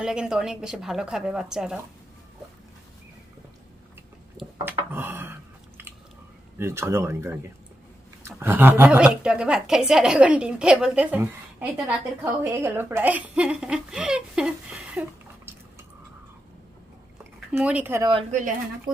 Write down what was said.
তাহলে কিন্তু অনেক বেশি ভালো খাবে বাচ্চারা। 이 저녁 아닌가 이게? দুলাভাই একটু আগে ভাত খাইছে আর এখন ডিম খেয়ে বলতেছে এই তো রাতের খাওয়া হয়ে গেল প্রায়। 머리카락 얼굴에 하나।